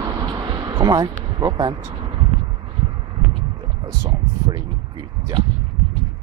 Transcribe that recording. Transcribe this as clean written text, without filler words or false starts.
Kom her, gå pent. Ja, sånn flink gutt, ja.